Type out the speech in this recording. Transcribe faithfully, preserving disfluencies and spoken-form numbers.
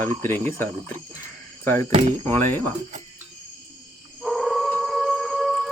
സാവിത്രി എങ്കിൽ സാവിത്രി, സാവിത്രി മോളെ വാ.